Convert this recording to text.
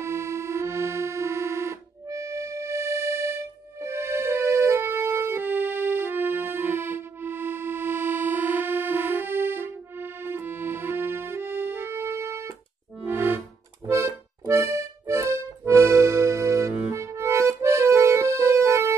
(no speech)